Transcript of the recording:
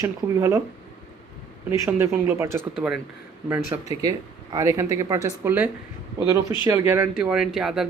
খুবই ভালো, নিঃসন্দেহে ফোনগুলো পারচেস করতে পারেন ব্র্যান্ড শপ থেকে। আর এখান থেকে পারচেস করলে ওদের official guarantee, warranty, আদার।